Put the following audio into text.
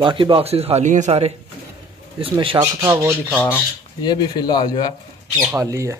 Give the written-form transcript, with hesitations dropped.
बाकी बॉक्सेस खाली हैं सारे, इसमें शक था वो दिखा रहा हूँ। ये भी फ़िलहाल जो है वो खाली है।